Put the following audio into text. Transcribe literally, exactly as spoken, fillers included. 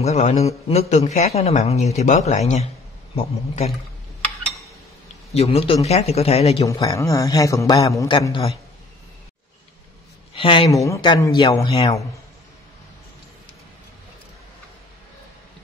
Các loại nước, nước tương khác nó mặn nhiều thì bớt lại nha. Một muỗng canh. Dùng nước tương khác thì có thể là dùng khoảng hai phần ba muỗng canh thôi. Hai muỗng canh dầu hào.